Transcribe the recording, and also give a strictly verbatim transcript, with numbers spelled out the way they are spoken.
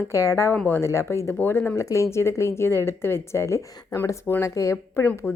കേടാവാൻ പോകുന്നില്ല. അപ്പോൾ ഇതുപോലെ നമ്മൾ ക്ലീൻ ചെയ്ത് ക്ലീൻ ചെയ്ത് എടുത്ത് വെച്ചാൽ നമ്മുടെ സ്പൂണൊക്കെ എപ്പോഴും.